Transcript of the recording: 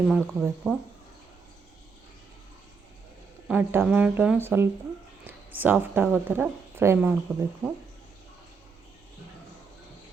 ಮಾಡ್ಕೋಬೇಕು. ಆ ಟೊಮ್ಯಾಟೊನ ಸ್ವಲ್ಪ ಸಾಫ್ಟ್ ಆಗೋ ಥರ ಫ್ರೈ ಮಾಡ್ಕೋಬೇಕು.